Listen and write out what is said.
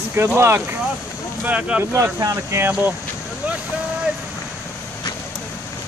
Good luck. Good luck, Town of Campbell. Good luck, guys.